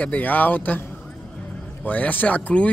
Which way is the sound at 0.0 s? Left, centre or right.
Left.